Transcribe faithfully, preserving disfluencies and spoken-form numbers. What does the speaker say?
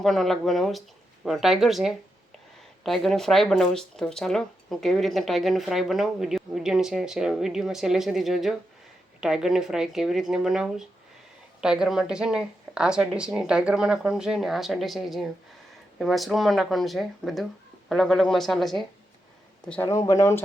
પણ અલગ બનાવું. ટાઈગર છે, ટાઈગરની ફ્રાય બનાવીશ. તો ચાલો, હું કેવી રીતના ટાઈગરની ફ્રાય બનાવું, વિડીયો વિડીયોની વિડીયોમાં છેલ્લે સુધી જોજો. ટાઈગરની ફ્રાય કેવી રીતને બનાવું. ટાઈગર માટે છે ને આ સાઈડે છે ને ટાઈગરમાં નાખવાનું છે ને આ સાઈડે છે જે એ મશરૂમમાં નાખવાનું છે. બધું અલગ અલગ મસાલા છે. તો ચાલો, હું બનાવવાનું.